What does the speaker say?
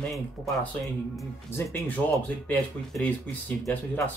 Em comparação em desempenho em jogos, ele perde para o i3, para o i5, décima geração.